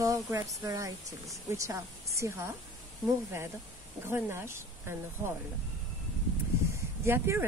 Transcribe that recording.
Four grapes varieties, which are Syrah, Mourvèdre, Grenache and Rolle. The appearance